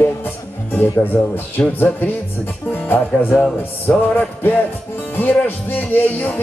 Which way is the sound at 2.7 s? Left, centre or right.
Left.